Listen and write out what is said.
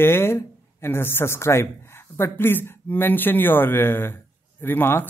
Share and subscribe. But please mention your remarks.